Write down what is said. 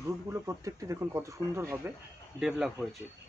রুটগুলো প্রত্যেকটি দেখুন কত সুন্দরভাবে ডেভেলপ হয়েছে।